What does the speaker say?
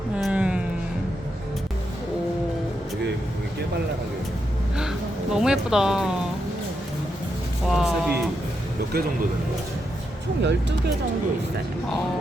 오. 되게 깨발랄하게. 너무 예쁘다. 와. 컨셉이 몇 개 정도 되는 거죠? 총 12개 정도 있어요.